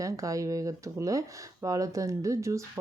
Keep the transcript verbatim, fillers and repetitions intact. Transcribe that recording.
காய் வேகிறதுக்குள்ளே வாழைத்தண்டு ஜூஸ்.